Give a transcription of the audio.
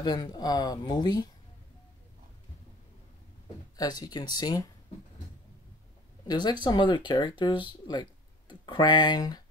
Movie. As you can see, there's like some other characters like Krang.